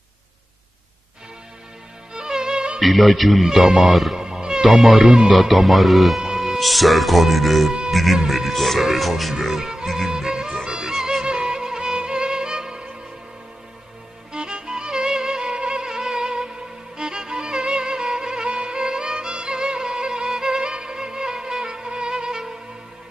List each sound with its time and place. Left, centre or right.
2.1 s music: centre
2.8 s speech: centre
3.5 s speech: centre
4.2 s cat: centre
4.6 s speech: centre
5.3 s speech: centre
6.2 s music: centre
6.5 s speech: centre
10.0 s music: centre
14.3 s music: right